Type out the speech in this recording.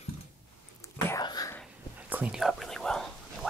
Yeah, I cleaned you up really well. Let me wipe.